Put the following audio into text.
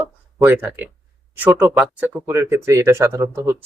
হয়ে থাকে। ছোট বাচ্চা কুকুরের ক্ষেত্রে এটা সাধারণত হচ্ছে।